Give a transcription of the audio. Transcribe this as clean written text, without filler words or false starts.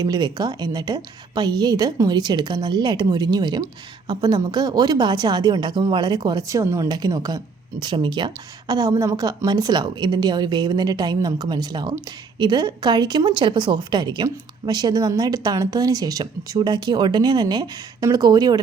വെക്കുക. എന്നിട്ട് പയ്യെ ഇത് മൊരിച്ചെടുക്കുക. നല്ലതായിട്ട് മൊരിഞ്ഞു വരും. അപ്പോൾ നമുക്ക് ഒരു ബാച്ച് ആദ്യം ഉണ്ടാക്കുമ്പോൾ വളരെ കുറച്ച് ഒന്നും ഉണ്ടാക്കി നോക്കാൻ ശ്രമിക്കുക. അതാകുമ്പോൾ നമുക്ക് മനസ്സിലാവും, ഇതിന്റെ ആ ഒരു വേവുന്നതിന്റെ ടൈം നമുക്ക് മനസ്സിലാവും. ഇത് കഴിക്കുമ്പം ചിലപ്പോൾ സോഫ്റ്റായിരിക്കും, പക്ഷേ അത് നന്നായിട്ട് തണുത്തതിന് ശേഷം ചൂടാക്കി ഉടനെ തന്നെ നമ്മൾ കോരി.